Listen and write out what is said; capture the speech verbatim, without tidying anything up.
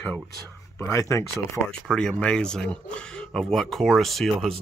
Coats. But I think so far it's pretty amazing of what Corroseal has